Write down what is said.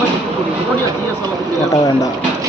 മുട്ട വേണ്ട.